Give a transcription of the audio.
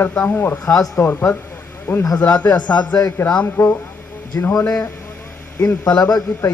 करता हूँ और ख़ास तौर पर उन हज़रात असातिज़ा किराम को जिन्होंने इन तलबा की।